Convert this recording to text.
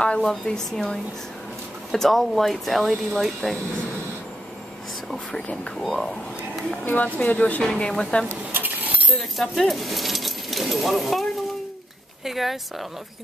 I love these ceilings. It's all lights, LED light things. So freaking cool. He wants me to do a shooting game with him. Did it accept it? Finally! Hey guys, so I don't know if you can